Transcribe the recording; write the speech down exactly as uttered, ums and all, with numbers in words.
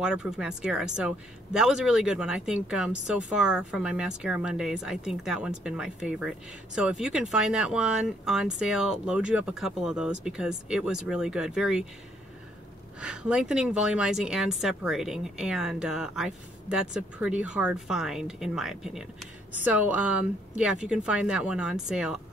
Waterproof mascara. So that was a really good one. I think um, so far from my Mascara Mondays, I think that one's been my favorite. So if you can find that one on sale, load you up a couple of those because it was really good. Very lengthening, volumizing, and separating. And uh, I that's a pretty hard find in my opinion. So um, yeah, if you can find that one on sale.